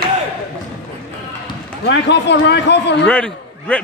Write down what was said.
Ryan, call for it. Ryan, call for it. You ready?